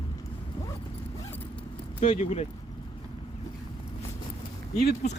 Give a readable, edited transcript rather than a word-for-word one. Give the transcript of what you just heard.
Все, иди гулять. І відпускай.